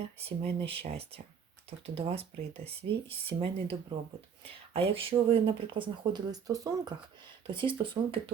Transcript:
Сімейне щастя. Тобто до вас прийде свій сімейний добробут. А якщо ви, наприклад, знаходились в стосунках, то ці стосунки